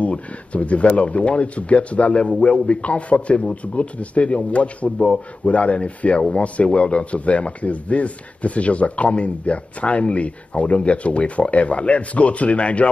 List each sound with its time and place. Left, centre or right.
0.0 s speech: left